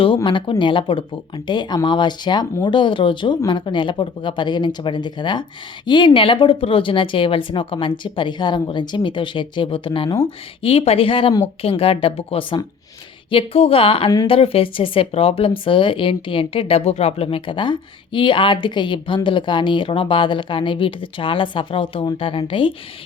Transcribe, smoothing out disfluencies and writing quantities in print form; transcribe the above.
మనకు నెల పొడుపు అంటే అమావాస్య మూడవ రోజు మనకు నెల పొడుపుగా పరిగణించబడింది కదా. ఈ నెల పొడుపు రోజున చేయవలసిన ఒక మంచి పరిహారం గురించి మీతో షేర్ చేయబోతున్నాను. ఈ పరిహారం ముఖ్యంగా డబ్బు కోసం. ఎక్కువగా అందరూ ఫేస్ చేసే ప్రాబ్లమ్స్ ఏంటి అంటే డబ్బు ప్రాబ్లమే కదా. ఈ ఆర్థిక ఇబ్బందులు కానీ, రుణ బాధలు కానీ వీటితో చాలా సఫర్ అవుతూ ఉంటారండి.